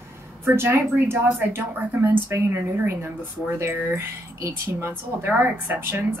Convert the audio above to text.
For giant breed dogs, I don't recommend spaying or neutering them before they're 18 months old. There are exceptions.